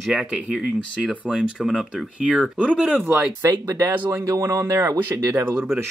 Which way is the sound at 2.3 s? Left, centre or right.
Centre.